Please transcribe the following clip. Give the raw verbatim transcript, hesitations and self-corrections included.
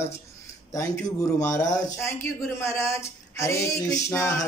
Thank you Guru Maharaj. Thank you Guru Maharaj. Hare Krishna.